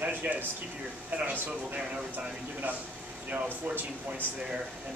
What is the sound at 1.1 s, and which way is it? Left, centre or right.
Speech, right.